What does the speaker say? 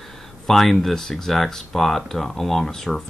find this exact spot along a surface.